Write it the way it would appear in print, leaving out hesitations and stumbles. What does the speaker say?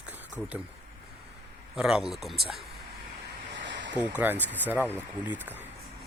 Крутим равликом це. По-українськи це равлик, улітка.